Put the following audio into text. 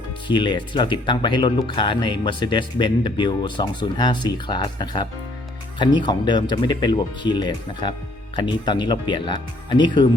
Keyless ที่เราติดตั้งไปให้รถลูกค้าใน Mercedes-Benz W205 C Class นะครับ คันนี้ของเดิมจะไม่ได้เป็นระบบ Keyless นะครับ คันนี้ตอนนี้เราเปลี่ยนละ อันนี้คือ